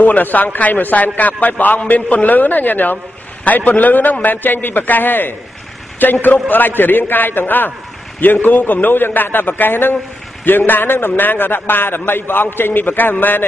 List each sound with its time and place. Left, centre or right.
0.0 s a man's voice: left